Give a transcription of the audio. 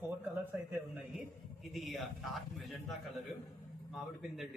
4 colours అయితే ఉన్నాయి. ఇది dark magenta colour, మామిడి పిందె.